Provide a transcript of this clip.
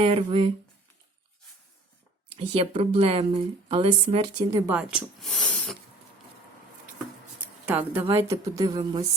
Нерви, є проблеми, але смерті не бачу. Так, давайте подивимось.